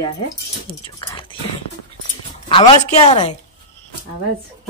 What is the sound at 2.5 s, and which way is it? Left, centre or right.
Speech, centre.